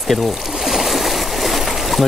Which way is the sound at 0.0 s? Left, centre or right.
Centre.